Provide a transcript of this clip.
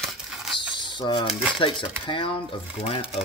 This takes a pound of